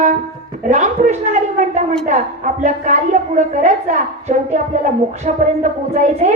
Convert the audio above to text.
रामकृष्ण हरी म्हणता म्हणता आपलं कार्य पुढं करत जा. शेवटी आपल्याला मोक्षापर्यंत पोचायचे.